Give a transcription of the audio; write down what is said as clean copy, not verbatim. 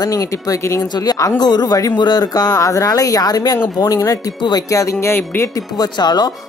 நீங்கள் டிப்பு வைக்கிறீங்கன்னு சொல்லி அங்கே ஒரு வழிமுறை இருக்கான். அதனால யாருமே அங்கே போனீங்கன்னா டிப்பு வைக்காதீங்க. இப்படியே டிப்பு வச்சாலும்